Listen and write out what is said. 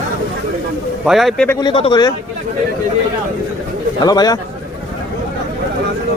ভাইয়া, এই পেঁপেগুলি কত করে? হ্যালো ভাইয়া।